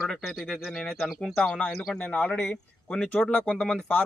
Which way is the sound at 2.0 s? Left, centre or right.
Left.